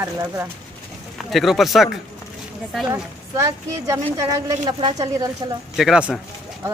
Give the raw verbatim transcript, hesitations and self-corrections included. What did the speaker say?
केकरो पर शक? शक की जमीन जगह के लेके लफड़ा चली रहल छलो। केकरा से?